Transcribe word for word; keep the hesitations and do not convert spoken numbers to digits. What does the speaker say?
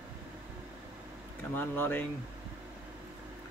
Come on, loading.